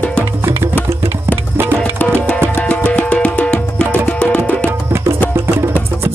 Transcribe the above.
(no speech)